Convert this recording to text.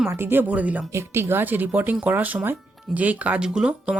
মাটি দিয়ে ভরে দিলাম। একটি গাছ রিপোর্টিং করার সময় যেই কাজগুলো তোমার।